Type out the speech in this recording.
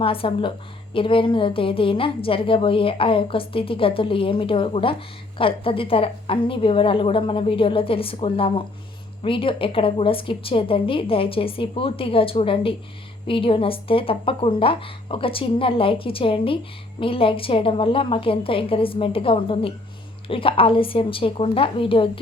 మాసంలో 28వ తేదీన జరగబోయే ఆ యొక్క స్థితిగతులు ఏమిటో కూడా తదితర అన్ని వివరాలు కూడా మన వీడియోలో తెలుసుకుందాము. వీడియో ఎక్కడ కూడా స్కిప్ చేయదండి, దయచేసి పూర్తిగా చూడండి. వీడియో నచ్చితే తప్పకుండా ఒక చిన్న లైక్ చేయండి. మీ లైక్ చేయడం వల్ల మాకు ఎంతో ఎంకరేజ్మెంట్గా ఉంటుంది. ఇక ఆలస్యం చేయకుండా వీడియోకి.